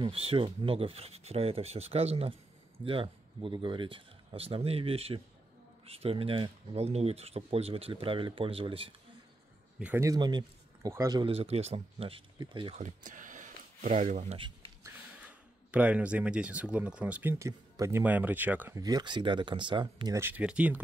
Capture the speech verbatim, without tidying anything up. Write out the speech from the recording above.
Ну, все, много про это все сказано. Я буду говорить основные вещи, что меня волнует, чтобы пользователи правильно пользовались механизмами, ухаживали за креслом. Значит, и поехали. Правила, значит. Правильное взаимодействие с углом наклона спинки. Поднимаем рычаг вверх всегда до конца, не на четвертинку.